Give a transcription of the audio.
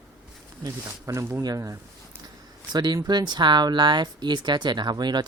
ไม่ผิดหรอกเพราะนึงพุ่งยังนะ สวัสดีเพื่อนชาว Life is Gadget นะครับ วันนี้เรา